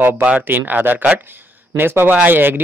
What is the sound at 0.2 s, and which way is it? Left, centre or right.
Speech, right.